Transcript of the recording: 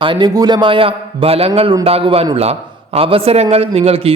അനുകൂലമായ ഫലങ്ങൾ ഉണ്ടാകുവാനുള്ള അവസരങ്ങൾ നിങ്ങൾക്ക് ഈ